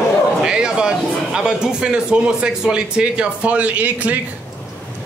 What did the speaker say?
Ey, aber du findest Homosexualität ja voll eklig.